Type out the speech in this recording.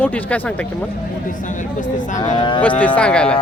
मोठीच काय सांगता किंमत? 35 सांगायला. 35 सांगायला.